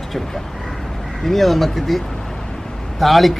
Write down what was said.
വെക്കാം. ഇനി നമുക്കിത് താളിക്കാം.